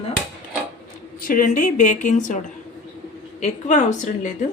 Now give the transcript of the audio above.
చూడండి, baking soda ఎక్కువ అవసరం లేదు.